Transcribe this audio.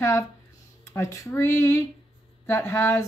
Have a tree that has